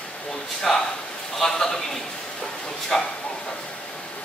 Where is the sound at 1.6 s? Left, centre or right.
Centre.